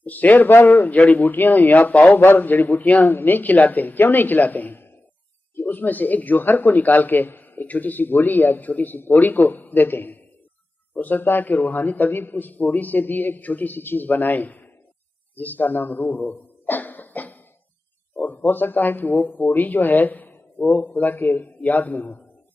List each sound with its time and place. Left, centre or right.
0.0 s a man's voice: left
15.3 s a sound: left
18.1 s a man's voice: left